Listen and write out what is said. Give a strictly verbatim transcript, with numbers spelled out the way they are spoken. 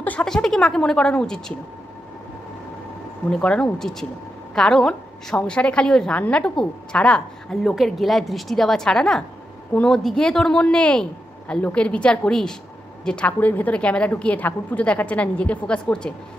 তো সাথে সাথে কি মাকে মনে করানো উচিত ছিল? মনে করানো উচিত ছিল। কারণ সংসারে খালি ওই রান্নাটুকু ছাড়া আর লোকের গেলায় দৃষ্টি দেওয়া ছাড়া না কোনো দিকে তোর মন নেই। আর লোকের বিচার করিস যে ঠাকুরের ভেতরে ক্যামেরা ঢুকিয়ে ঠাকুর পুজো দেখাচ্ছে না, নিজেকে ফোকাস করছে।